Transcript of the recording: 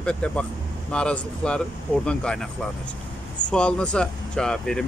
Əlbəttə, bax, narazılıqlar oradan qaynaqlanır. Sualınıza cavab verim.